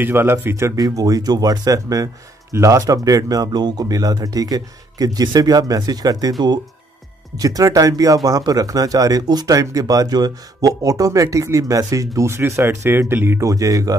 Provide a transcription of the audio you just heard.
वाला फीचर भी वही जो व्हाट्सएप में लास्ट अपडेट में आप लोगों को मिला था, ठीक है, कि जिससे भी आप मैसेज करते हैं तो जितना टाइम भी आप वहां पर रखना चाह रहे हैं उस टाइम के बाद जो है वो ऑटोमेटिकली मैसेज दूसरी साइड से डिलीट हो जाएगा।